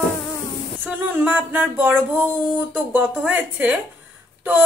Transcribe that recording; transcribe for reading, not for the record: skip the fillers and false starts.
শুনুন মা, আপনার বড় বউ তো গত হয়েছে, তো।